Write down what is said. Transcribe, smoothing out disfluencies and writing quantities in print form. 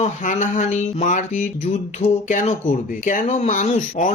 হানাহানি, মারপিট, যুদ্ধ কেন করবে? কেন মানুষ?